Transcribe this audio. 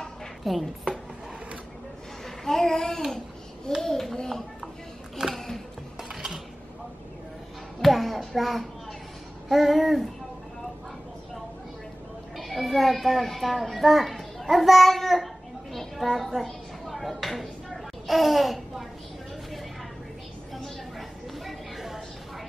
Thanks.